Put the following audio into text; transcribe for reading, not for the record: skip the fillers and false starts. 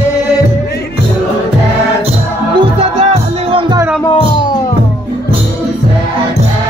Lu ze de, ling wang dai ra mo.